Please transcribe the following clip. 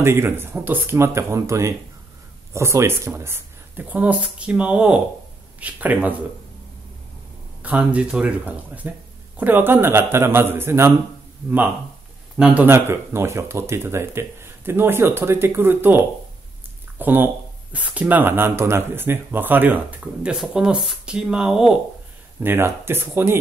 できるんです。本当隙間って本当に細い隙間です。で、この隙間をしっかりまず感じ取れるかどうかですね。これ分かんなかったらまずですね、なんとなく脳疲労を取っていただいて、で、脳疲労取れてくると、この隙間がなんとなくですね、分かるようになってくるんで、そこの隙間を狙って、そこに